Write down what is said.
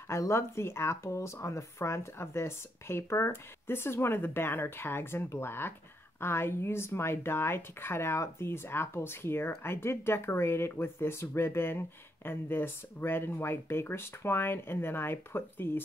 I love the apples on the front of this paper. This is one of the banner tags in black. I used my die to cut out these apples here. I did decorate it with this ribbon and this red and white baker's twine, and then I put these